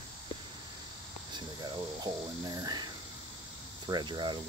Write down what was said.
See, they got a little hole in there. Threads are out of